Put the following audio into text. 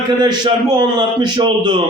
Arkadaşlar, bu anlatmış olduğum.